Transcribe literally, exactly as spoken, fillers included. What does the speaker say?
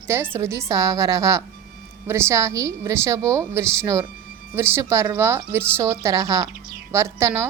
ஸ்ருதி சாகரஹ. விருஷாஹி விருஷபோ விஷ்ணுர் விருஷபர்வா விருஷோத்தரஹ. வர்த்தனோ.